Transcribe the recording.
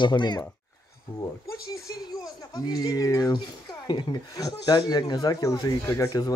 Много мемах. Вот. Очень серьезно. И 5 лет назад я уже ей когда-то.